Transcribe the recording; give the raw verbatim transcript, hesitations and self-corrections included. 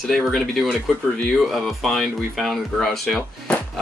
Today we're going to be doing a quick review of a find we found in the garage sale.